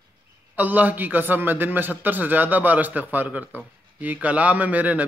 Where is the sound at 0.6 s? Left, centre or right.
Right.